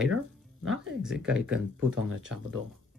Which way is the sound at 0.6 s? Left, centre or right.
Right.